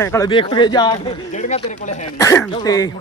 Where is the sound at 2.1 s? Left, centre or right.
Centre.